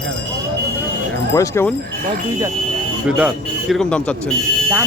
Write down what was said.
বয়স কেমন? দুই দাঁত। দুই দাঁত। কিরকম দাম চাচ্ছেন? দাম।